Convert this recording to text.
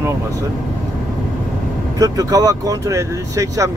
Olmasın. Tuttu, kavak kontrol edildi. 80.